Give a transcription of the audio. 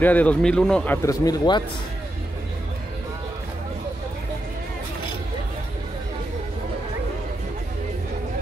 De 2001 a 3000 watts.